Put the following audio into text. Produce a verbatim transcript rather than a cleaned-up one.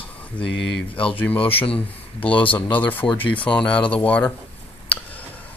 The L G Motion blows another four G phone out of the water.